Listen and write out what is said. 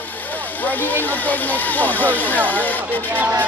Maar die ene wat tegen heeft gewoon zo snel, hè.